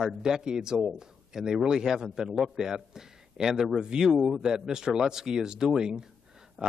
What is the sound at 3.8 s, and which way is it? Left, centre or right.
Speech, centre.